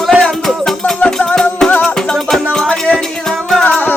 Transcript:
Sammavva సారవ్వ సంపన్నవాయే నీలవ్వ.